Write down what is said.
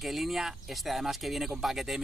Línea, este además que viene con paquete.